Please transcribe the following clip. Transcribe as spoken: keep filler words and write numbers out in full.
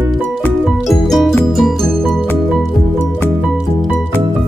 (no speech)